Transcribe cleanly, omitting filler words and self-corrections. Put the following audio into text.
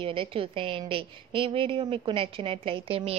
వీడియోలో చూసేయండి. ఈ వీడియో మీకు నచ్చినట్లయితే మీ